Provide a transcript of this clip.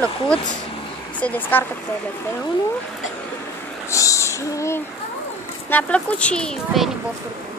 Plăcut, se descarcă telefonul și mi-a plăcut și Penny Boxul.